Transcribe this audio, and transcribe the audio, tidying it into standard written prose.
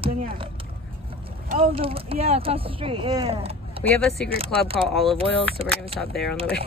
Then yeah. Oh, yeah, across the street, yeah. We have a secret club called Olive Oil, so we're going to stop there on the way.